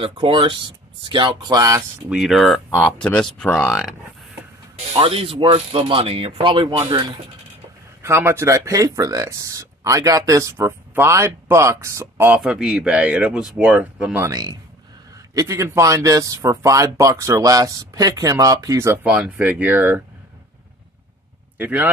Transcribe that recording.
And of course, Scout Class Leader Optimus Prime. Are these worth the money? You're probably wondering, how much did I pay for this? I got this for $5 off of eBay, and it was worth the money. If you can find this for $5 or less, pick him up. He's a fun figure. If you're not